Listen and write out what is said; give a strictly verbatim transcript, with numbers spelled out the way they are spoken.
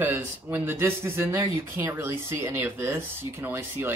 Because when the disc is in there, you can't really see any of this. You can only see like